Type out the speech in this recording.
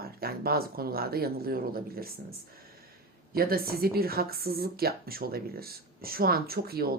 Yani bazı konularda yanılıyor olabilirsiniz. Ya da size bir haksızlık yapmış olabilir. Şu an çok iyi.